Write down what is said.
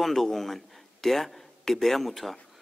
Absonderungen der Gebärmutter.